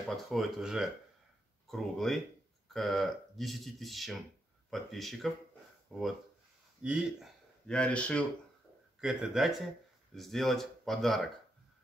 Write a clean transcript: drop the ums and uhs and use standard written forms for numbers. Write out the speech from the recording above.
Подходит уже круглый к 10 тысячам подписчиков. Вот. И я решил к этой дате сделать подарок.